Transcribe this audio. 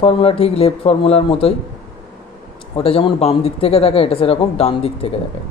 Formula ঠিক left ফর্মুলার মতোই, ওটা যেমন বাম দিক থেকে দেখায়, এটা সেরকম ডান দিক থেকে দেখায়।